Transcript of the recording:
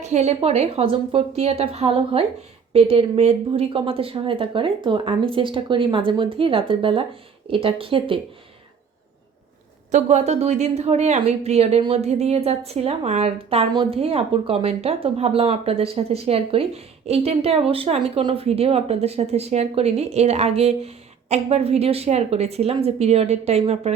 খেলে পরে হজম প্রক্রিয়াটা ভালো হয়, পেটের মেদ ভুঁড়ি কমাতে সহায়তা করে। তো আমি চেষ্টা করি মাঝে মধ্যেই রাতের বেলা এটা খেতে। তো গত 2 দিন ধরে আমি পিরিয়ডের মধ্যে দিয়ে যাচ্ছিলাম, আর তার মধ্যেই আপুর কমেন্টটা, তো ভাবলাম আপনাদের সাথে শেয়ার করি। এই টাইমটায় অবশ্য আমি কোনো ভিডিও আপনাদের সাথে শেয়ার করিনি। এর আগে একবার ভিডিও শেয়ার করেছিলাম যে পিরিয়ডের টাইমে আপনারা